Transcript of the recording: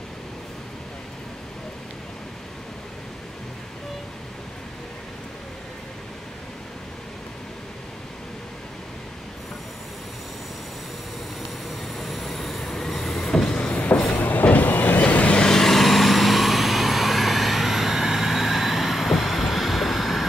(no speech)